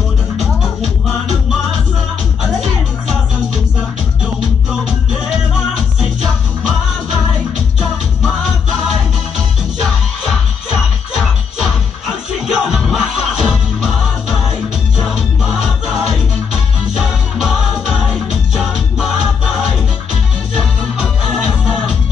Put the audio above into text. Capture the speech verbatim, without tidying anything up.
Kuha ng masa at sinong sasanggol sa iyong problema? Si Jack Matay, Jack Matay, Jack, Jack, Jack, Jack, Jack, ang sigaw ng masa. Jack Matay, Jack Matay, Jack Matay, Jack Matay, Jack ang pag-asa.